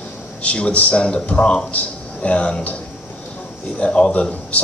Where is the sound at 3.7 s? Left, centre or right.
Left.